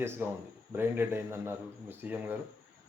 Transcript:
సీరియస్గా ఉంది, brain dead అయిందన్నారు CM గారు.